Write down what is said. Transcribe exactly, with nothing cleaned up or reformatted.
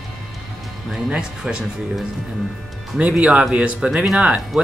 My next question for you is, and maybe obvious, but maybe not. What